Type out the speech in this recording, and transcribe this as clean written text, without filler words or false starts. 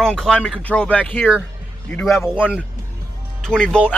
Own climate control back here. You do have a 120 volt.